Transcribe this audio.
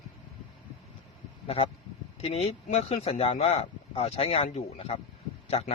นะครับ ทีนี้เมื่อขึ้นสัญญาณว่าใช้งานอยู่นะครับ จากนั้น